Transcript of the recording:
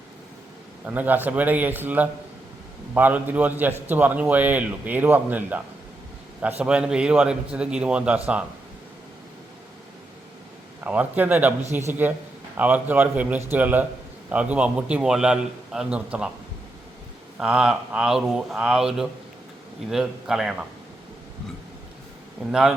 എന്നാൽ കസബയുടെ കേസിലുള്ള പാർവതി തിരുവോത്ത് ജസ്റ്റ് പറഞ്ഞു പോയേ ഉള്ളൂ, പേര് പറഞ്ഞില്ല. കസബ പേര് പറയിപ്പിച്ചത് ഗീതു മോഹൻദാസാണ്. അവർക്ക് എന്താ WCCക്ക് അവർക്ക് അവർ ഫെമിനിസ്റ്റുകൾ, അവർക്ക് മമ്മൂട്ടി മോഹൻലാൽ അത് നിർത്തണം, ആ ഒരു ഇത് കളയണം. എന്നാൽ.